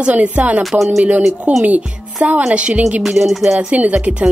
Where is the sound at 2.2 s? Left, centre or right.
Right.